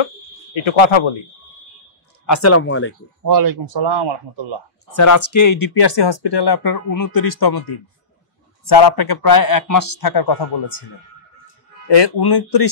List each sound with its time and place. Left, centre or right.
0.6 s speech: left
2.2 s speech: left
3.2 s speech: right
4.9 s speech: left
11.9 s speech: left